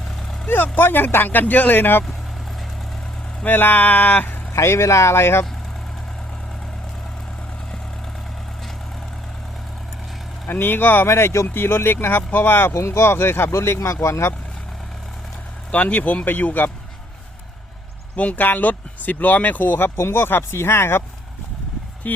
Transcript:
เนี่ยก็ยังต่างกันเยอะเลยนะครับ เวลาไถเวลาอะไรครับ อันนี้ก็ไม่ได้โจมตีรถเล็กนะครับ เพราะว่าผมก็เคยขับรถเล็กมาก่อนครับ ตอนที่ผมไปอยู่กับ วงการรถ10ล้อแมคโครครับ ผมก็ขับ45ครับ